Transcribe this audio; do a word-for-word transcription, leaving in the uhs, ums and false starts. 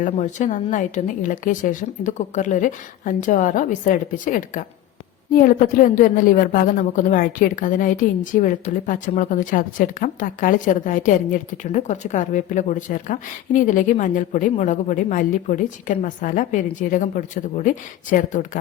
വെള്ളമൊഴിച്ച് നന്നായിട്ടൊന്ന് ഇളക്കിയ ശേഷം ഇത് കുക്കറിലൊരു അഞ്ചോ ആറോ വിസിലടുപ്പിച്ച് എടുക്കാം. ഇനി എളുപ്പത്തിൽ വെന്ത് വരുന്ന ലിവർ ഭാഗം നമുക്കൊന്ന് വഴറ്റിയെടുക്കാം. അതിനായിട്ട് ഇഞ്ചി, വെളുത്തുള്ളി, പച്ചമുളകൊന്ന് ചതച്ചെടുക്കാം. തക്കാളി ചെറുതായിട്ട് അരിഞ്ഞെടുത്തിട്ടുണ്ട്. കുറച്ച് കറിവേപ്പില കൂടി ചേർക്കാം. ഇനി ഇതിലേക്ക് മഞ്ഞൾപ്പൊടി, മുളക് പൊടി, മല്ലിപ്പൊടി, ചിക്കൻ മസാല, പെരിഞ്ചീരകം പൊടിച്ചത് കൂടി ചേർത്ത് കൊടുക്കാം.